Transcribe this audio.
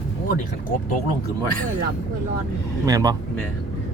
โอ้นี่คันกบตกลงขึ้นมา กล้วยลำกล้วยร่อน แม่นบ่ แม่